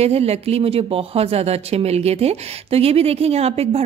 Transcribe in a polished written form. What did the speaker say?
थे, लकली मुझे बहुत ज़्यादा अच्छे मिल गए थे। तो ये भी देखें यहाँ पे एक।